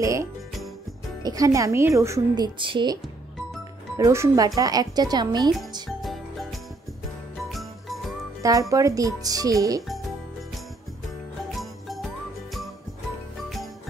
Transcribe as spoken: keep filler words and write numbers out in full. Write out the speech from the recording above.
এখানে আমি রসুন দিচ্ছি, রসুন বাটা এক চা চামচ। তারপর দিচ্ছি।